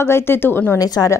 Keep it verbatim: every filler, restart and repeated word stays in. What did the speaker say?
गए थे तो उन्होंने सारा।